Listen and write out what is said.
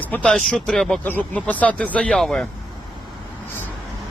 Питаю, що треба, кажу, написати заяви.